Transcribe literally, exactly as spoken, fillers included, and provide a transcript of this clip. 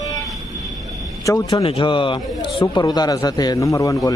ચૌદસો ને છ સુપર ઉતારા સાથે number one quality.